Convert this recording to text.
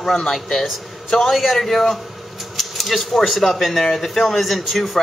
Run like this. So all you got to do, just force it up in there. The film isn't too fragile.